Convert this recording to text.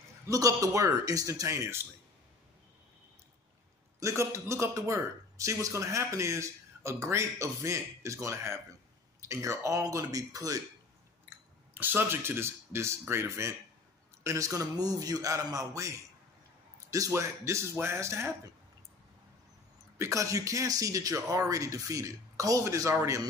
Look up the word instantaneously. Look up the word. See, what's going to happen is a great event is going to happen, and you're all going to be put subject to this great event, and it's going to move you out of my way. This is what has to happen. Because you can't see that you're already defeated. COVID is already a